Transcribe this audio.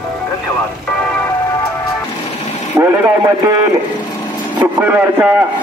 धन्यवाद. घोडेगावमधील शुक्रवारचा.